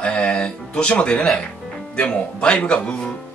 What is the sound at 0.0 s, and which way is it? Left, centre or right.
Music, left.